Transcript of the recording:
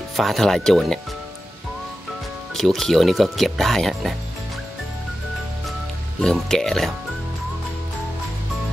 ฟ้าทลายโจรเนี่ย เขียวๆนี่ก็เก็บได้ฮะนะ เริ่มแก่แล้ว